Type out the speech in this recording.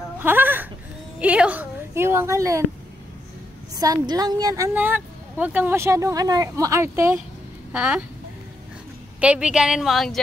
Ha? Iyo, iwang alin? Sand lang yan, anak. Huwag kang masyadong maarte. Ha? Kaibiganin mo ang